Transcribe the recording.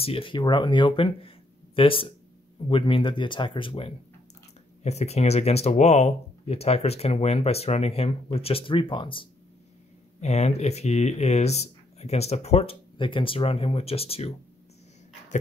See, if he were out in the open, this would mean that the attackers win. If the king is against a wall, the attackers can win by surrounding him with just 3 pawns. And if he is against a port, they can surround him with just 2. The